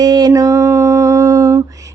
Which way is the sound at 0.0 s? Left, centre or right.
Right.